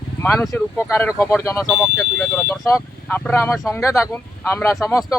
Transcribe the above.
মানুষের উপকারের খবর জনসমক্ষে তুলে ধরে। দর্শক, আপনারা আমার সঙ্গে থাকুন, আমরা সমস্ত।